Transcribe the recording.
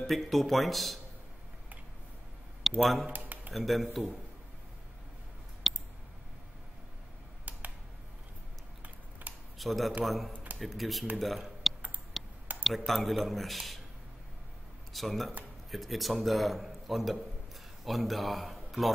Pick 2 points, 1 and then 2. So that one, it gives me the rectangular mesh. So now it's on the floor.